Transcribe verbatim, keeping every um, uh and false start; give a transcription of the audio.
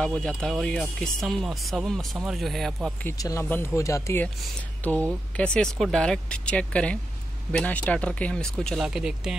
हो जाता है और ये आपकी सम सब समर जो है आप आपकी चलना बंद हो जाती है। तो कैसे इसको डायरेक्ट चेक करें बिना स्टार्टर के, हम इसको चला के देखते हैं।